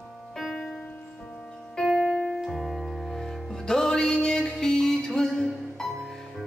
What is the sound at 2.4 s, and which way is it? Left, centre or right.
Music, centre.